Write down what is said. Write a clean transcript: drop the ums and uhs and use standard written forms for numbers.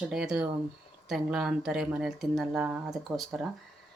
ಅದು ತಂಗ್ಳ ಅಂತಾರೆ, ಮನೇಲಿ ತಿನ್ನಲ್ಲ, ಅದಕ್ಕೋಸ್ಕರ.